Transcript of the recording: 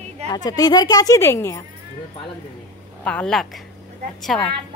अच्छा, तो इधर क्या चीज देंगे आप? इधर पालक देंगे। पालक, अच्छा बात।